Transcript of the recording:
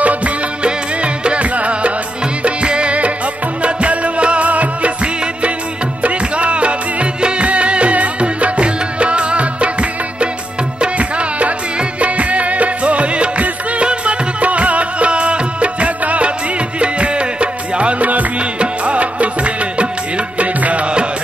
दिल में जला दीजिए। अपना जलवा किसी दिन दिखा दीजिए। अपना जलवा किसी दिन दिखा दीजिए। सोई किस्मत को आका जगा दीजिए। या नबी आपसे इल्तिजा।